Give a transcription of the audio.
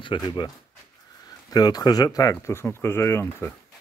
Chyba. Tak, to są odkażające.